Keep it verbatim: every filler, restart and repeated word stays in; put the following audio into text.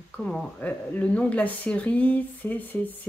Comment euh, le nom de la série, c'est...